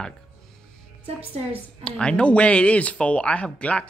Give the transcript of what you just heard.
It's upstairs. I know where it is, for I have Glock.